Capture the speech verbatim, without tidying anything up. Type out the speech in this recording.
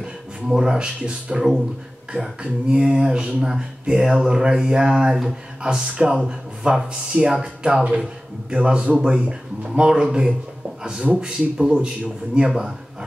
В мурашки струн, как нежно пел рояль, оскал во все октавы белозубой морды, а звук всей плотью в небо.